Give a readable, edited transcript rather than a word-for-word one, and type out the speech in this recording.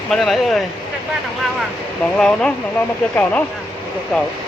มาจากไหนเอ่ย จากบ้านของเราอ่ะ หนองเราเนาะหนองเรามาเกลือเก่าเนาะมาเกลือเก่า